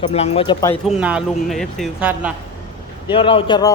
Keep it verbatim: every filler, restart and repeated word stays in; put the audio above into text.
กำลังว่าจะไปทุ่งนาลุงใน FC ท่านนะ เดี๋ยวเราจะรอ